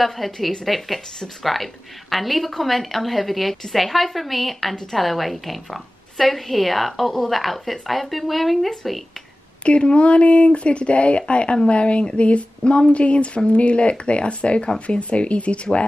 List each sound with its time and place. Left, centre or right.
0.0 s a woman's voice: centre
9.7 s speech: left